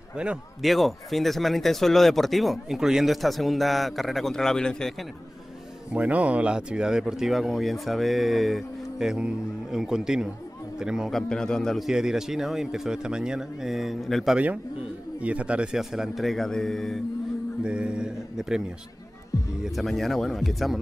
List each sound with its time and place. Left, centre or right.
0.1 s a man's voice: centre
0.6 s speech: centre
5.9 s speech: centre
11.1 s a man's voice: centre
11.9 s speech: centre
14.3 s a man's voice: centre
17.6 s speech: centre